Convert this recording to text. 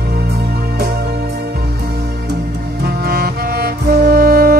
(no speech)